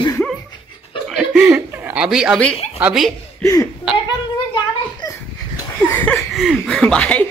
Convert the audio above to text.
अभी अभी अभी भाई।